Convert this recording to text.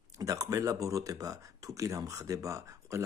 და ყველა ბოროტება თუ კი რამ ხდება, ყველა.